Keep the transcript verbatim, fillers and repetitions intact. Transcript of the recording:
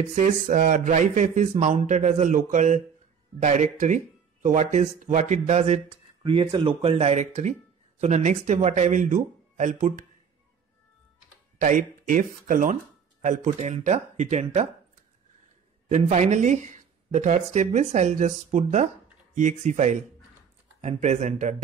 It says uh, drive F is mounted as a local directory. So what is what it does, it creates a local directory. So the next step, what I will do, I'll put type F colon, I'll put enter, hit enter. Then finally, the third step is I'll just put the exe file and press enter.